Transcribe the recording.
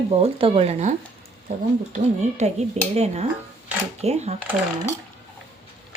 Bowl ತಗೊಳ್ಳೋಣ. ತಗೊಂಡ್ಬಿಟ್ಟು ನೀಟಾಗಿ ಬೇಳೆನ ಇದಕ್ಕೆ ಹಾಕ್ಕೊಳ್ಳೋಣ.